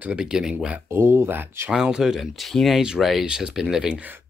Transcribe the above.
To the beginning where all that childhood and teenage rage has been living.